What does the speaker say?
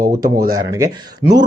ಉತ್ತಮ ಉದಾಹರಣೆಗೆ 100.